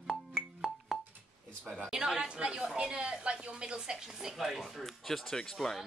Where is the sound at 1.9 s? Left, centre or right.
Centre.